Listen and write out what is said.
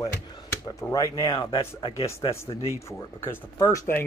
But for right now, I guess that's the need for it, because the first thing